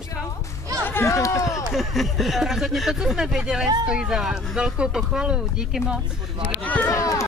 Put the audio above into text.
Rozhodně to, co jsme viděli, stojí za velkou pochvalu. Díky moc.